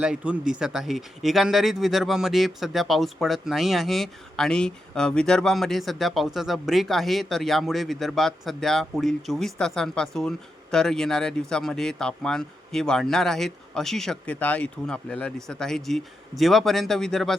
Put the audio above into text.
इथून दिसत आहे. एकंदरीत विदर्भामध्ये सध्या पाऊस पडत नाही आहे आणि विदर्भामध्ये सध्या पावसाचा ब्रेक आहे. तर यामुळे विदर्भात सध्या पुढील 24 तासांपासून तर येणाऱ्या दिवसामध्ये तापमान हे वाढणार आहेत अशी शक्यता इथून आपल्याला दिसत आहे. जी जेव्हापर्यंत विदर्भात.